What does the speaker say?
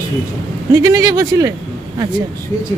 শুয়েছি। নিজে নিজে বসছিলে? আচ্ছা। শুয়েছিলাম।